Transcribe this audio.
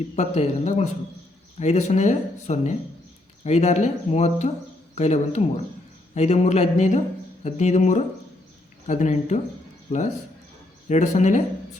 25ರಿಂದ ಗುಣಿಸ್ಬೇಕು. 5 0 0, ಐದಾರಲೆ 30, ಕೈಲೇ ಬಂತು 3. 5 ಮೂರಲೆ 15, 15 3 18, ಪ್ಲಸ್ 2 ಸೊನ್ನೆಲೆ.